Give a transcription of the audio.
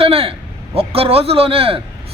ఒక్క రోజులోనే.